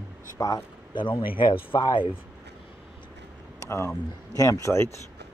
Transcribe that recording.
spot that only has 5 campsites.